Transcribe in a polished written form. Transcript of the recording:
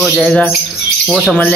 हो जाएगा, वो समझ लें।